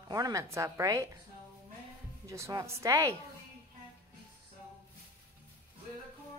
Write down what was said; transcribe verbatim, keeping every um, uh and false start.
Ornaments up, right? It just won't stay.